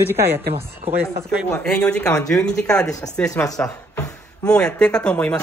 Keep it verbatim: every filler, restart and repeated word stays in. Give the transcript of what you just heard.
じからやってます。ここです。今日は営業時間はじゅうにじからでした。失礼しました。もうやってるかと思いました。